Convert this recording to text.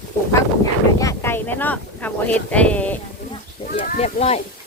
ปลูกผักปลูกหญ้ากันยะไก่แน่เนาะทำบ่เฮ็ดไอ้ ละเอียดเรียบร้อย